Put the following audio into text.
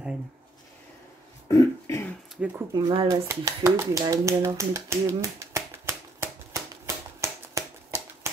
Wir gucken mal, was die Vögelein hier noch mitgeben.